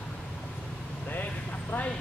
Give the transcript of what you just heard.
តែគេចាប់ត្រី។